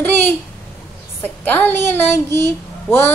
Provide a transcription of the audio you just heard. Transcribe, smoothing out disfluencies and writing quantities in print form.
Sekali lagi.